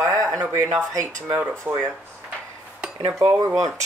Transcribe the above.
And it'll be enough heat to melt it for you. In a bowl we want